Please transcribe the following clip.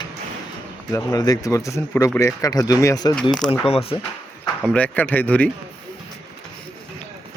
যে আপনারা দেখতে পারতেছেন পুরোপুরি এক কাঠা জমি আছে, 2 পয়েন্ট কম আছে, আমরা এক কাঠাই ধরি।